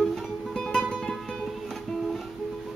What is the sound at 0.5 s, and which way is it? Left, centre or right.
Music, centre.